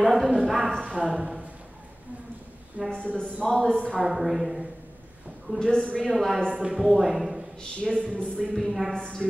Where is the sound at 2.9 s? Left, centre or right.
Left.